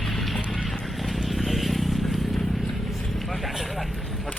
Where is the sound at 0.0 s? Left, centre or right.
Centre.